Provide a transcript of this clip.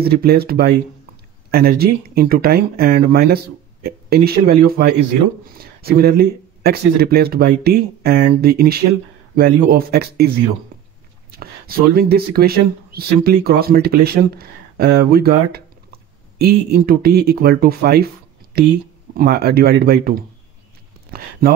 Is replaced by energy into time and minus initial value of y is 0. Similarly, x is replaced by t and the initial value of x is 0. Solving this equation, simply cross multiplication, we got E into t equal to 5t divided by 2. Now